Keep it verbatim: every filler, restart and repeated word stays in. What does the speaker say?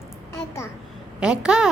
একা। একা?